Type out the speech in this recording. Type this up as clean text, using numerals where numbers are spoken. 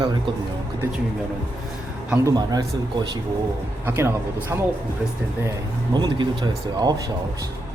했거든요. 그때쯤이면은 방도 많았을 것이고 밖에 나가봐도 사 먹고 그랬을 텐데 너무 늦게 도착했어요. 9시, 9시.